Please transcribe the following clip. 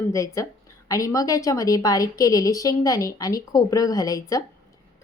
समजायचं. आणि मग याच्यामध्ये बारीक केलेले शेंगदाणे आणि खोबरं घालायचं.